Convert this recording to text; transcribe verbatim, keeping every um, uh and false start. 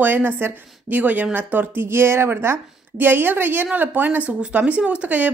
Pueden hacer, digo, ya una tortillera, ¿verdad? De ahí el relleno le ponen a su gusto. A mí sí me gusta que lleve.